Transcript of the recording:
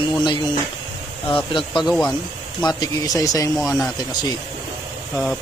Una yung pinagpagawan, matik iisa-isahin muna natin kasi.